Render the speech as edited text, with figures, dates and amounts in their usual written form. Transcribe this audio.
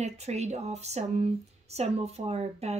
Trade off some of our bags.